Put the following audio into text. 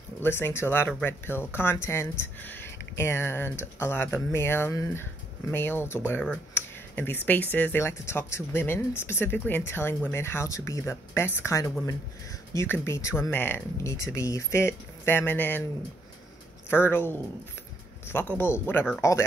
Listening to a lot of Redpill content and a lot of the males or whatever in these spaces, they like to talk to women specifically and telling women how to be the best kind of woman you can be to a man. You need to be fit, feminine, fertile, fuckable, whatever, all the